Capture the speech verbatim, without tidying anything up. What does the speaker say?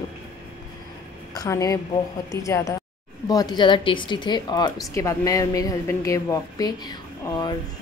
खाने में बहुत ही ज़्यादा बहुत ही ज़्यादा टेस्टी थे। और उसके बाद मैं और मेरे हस्बैंड गए वॉक पे और।